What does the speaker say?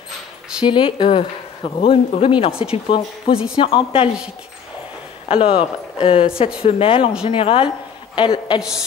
Chez les ruminants, c'est une position antalgique. Alors, cette femelle, en général, elle